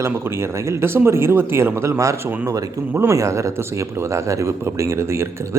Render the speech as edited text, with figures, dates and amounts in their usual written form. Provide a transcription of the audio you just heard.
கிளம்பக்கூடிய ரயில் December 27 முதல் March 1 வரைக்கும் முழுமையாக ரத்து செய்யப்படுவதாக அறிவிப்பு அப்படிங்கிறது இருக்கிறது.